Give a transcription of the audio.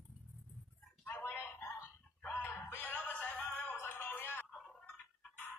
Bây giờ lớp mình sẽ ba màu xanh nha.